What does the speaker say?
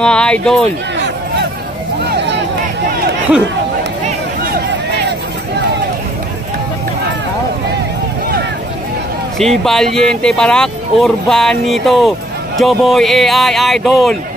Mga idol. Si Valiente Parak, Urbanito, Joboy AI Idol.